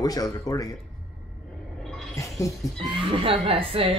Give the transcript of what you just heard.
Wish I was recording it. I was about to say.